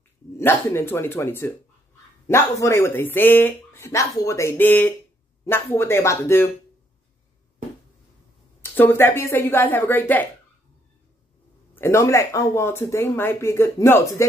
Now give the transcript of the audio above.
Nothing in 2022. Not for what they said. Not for what they did. Not for what they're about to do. So with that being said, you guys have a great day. And don't be like, oh, well, today might be a good... No, today.